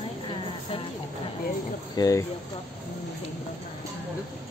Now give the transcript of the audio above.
Okay.